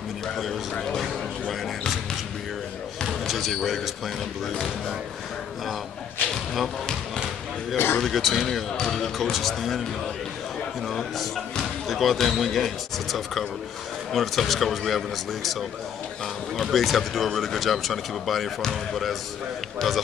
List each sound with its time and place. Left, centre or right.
3.3 s speech: centre
7.7 s a man's voice: left
8.0 s speech: centre
10.9 s speech: centre
16.5 s speech: centre